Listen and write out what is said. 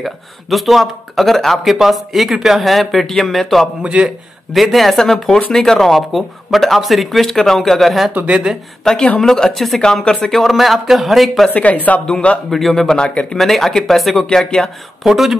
दोस्तों आप अगर आपके पास 1 रुपया है पेटीएम में तो आप मुझे दे दें, ऐसा मैं फोर्स नहीं कर रहा हूं आपको, बट आपसे रिक्वेस्ट कर रहा हूं कि अगर है तो दे दें, ताकि हम लोग अच्छे से काम कर सके। और मैं आपके हर एक पैसे का हिसाब दूंगा वीडियो में बना करके, मैंने आखिर पैसे को क्या किया, फोटोज।